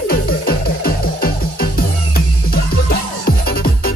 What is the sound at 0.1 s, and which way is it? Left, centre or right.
Music, left.